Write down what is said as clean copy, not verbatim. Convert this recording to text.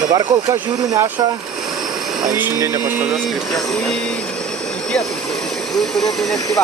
Dabar kol kas žiūriu neša Ai, šiandien nepastovios krypties, ne? Į pietus, bet iš tikrųjų turėtų nešti.